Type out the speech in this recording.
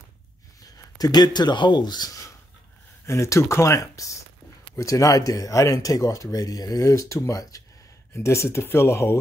To get to the hose and the two clamps, which and I did. I didn't take off the radiator. It was too much. And this is the filler hose.